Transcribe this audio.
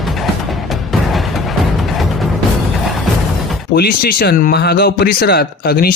Police station Mahagaon परिसरात.